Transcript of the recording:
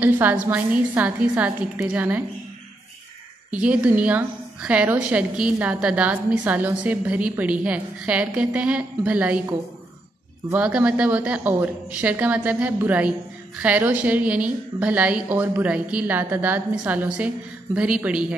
अल्फाज मायने साथ ही साथ लिखते जाना है। ये दुनिया खैर और शर की लातादाद मिसालों से भरी पड़ी है। खैर कहते हैं भलाई को, व का मतलब होता है और, शर का मतलब है बुराई। खैर और शर यानी भलाई और बुराई की लातादाद मिसालों से भरी पड़ी है।